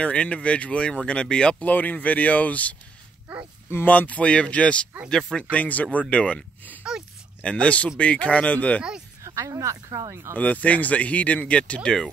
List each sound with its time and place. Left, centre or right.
0.0 s speech: left
1.7 s speech: left
3.3 s a sound: right
3.7 s speech: left
6.8 s a sound: centre
7.4 s speech: left
9.2 s speech: right
10.3 s speech: left